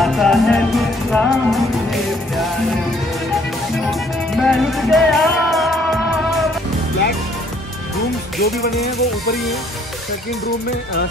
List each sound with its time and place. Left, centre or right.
0.0 s music: centre
4.4 s music: centre
8.4 s music: left